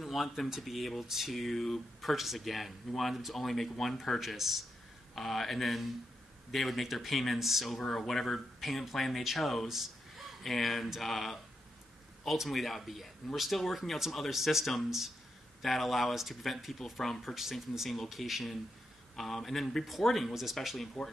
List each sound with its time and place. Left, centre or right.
0.0 s speech: centre
5.1 s speech: centre